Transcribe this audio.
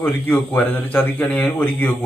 ഒരുക്കി വെക്കുമായിരുന്നു, ഒരു ചതിക്കണി ഒരുക്കി വെക്കുമായിരുന്നു.